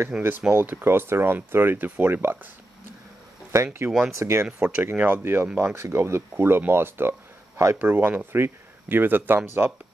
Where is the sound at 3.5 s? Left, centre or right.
Right.